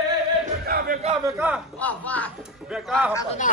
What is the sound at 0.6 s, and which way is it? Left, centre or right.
Speech, right.